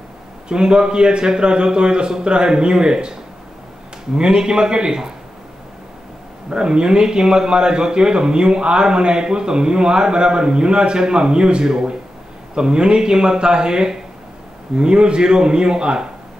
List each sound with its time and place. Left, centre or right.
0.5 s a man's voice: right
6.5 s a man's voice: right